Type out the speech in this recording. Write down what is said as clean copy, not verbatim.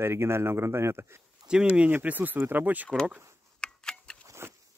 Оригинального гранатомета. Тем не менее, присутствует рабочий курок.